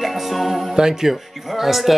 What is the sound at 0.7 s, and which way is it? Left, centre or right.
Speech, right.